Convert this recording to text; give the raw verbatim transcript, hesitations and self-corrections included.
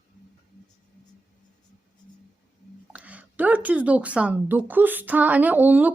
dört yüz doksan dokuz tane onluk.